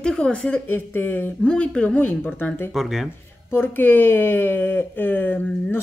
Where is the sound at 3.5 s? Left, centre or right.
Left.